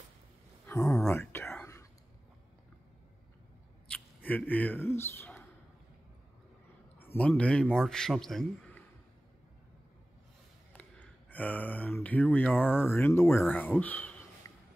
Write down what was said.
All right. It is Monday, March something. And here we are in the warehouse.